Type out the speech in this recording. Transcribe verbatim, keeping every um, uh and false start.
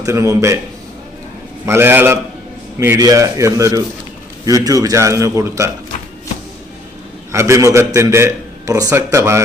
ത്തിന് മുമ്പേ മലയാളം മീഡിയ എന്നൊരു യൂട്യൂബ് ചാനലിന് കൊടുത്ത അഭിമുഖത്തിന്റെ പ്രസക്ത ഭാഗം.